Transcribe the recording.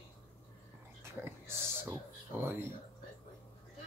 That guy is so funny.